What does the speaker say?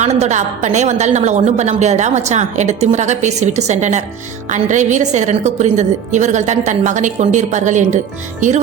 ஆனந்தோட அப்பனே வந்தாலும் நம்மளை ஒன்றும் பண்ண முடியாதடா மச்சான் என்று திமிராக பேசிவிட்டு சென்றனர். அன்றே வீரசேகரனுக்கு புரிந்தது, இவர்கள் தான் தன் மகனை கொண்டிருப்பார்கள் என்று.